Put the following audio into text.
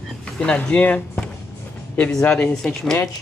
Afinadinha, revisada aí recentemente.